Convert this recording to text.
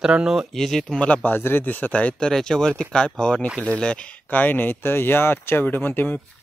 मित्रांनो, हे जे तुम्हाला बाजरी दिसत आहे तर याच्यावरती काय फवारणी केलेली आहे काय नाही, तर या आजच्या व्हिडिओमध्ये मी.